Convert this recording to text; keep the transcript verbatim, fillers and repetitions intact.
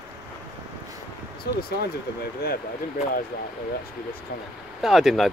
I saw the signs of them over there, but I didn't realise that they were actually this common. No, I didn't know.